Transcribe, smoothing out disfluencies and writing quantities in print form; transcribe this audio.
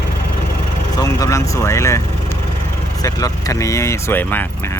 ทรงกำลังสวยเลย เซ็ตรถคันนี้สวยมากนะฮะ